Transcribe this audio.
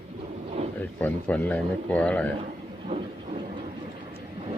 ไอ้ฝนอะไรไม่กลัวอะไร